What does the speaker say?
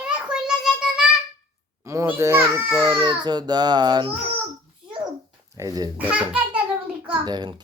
মোদের করেছ দান। এই যে দেখেন, দেখেন।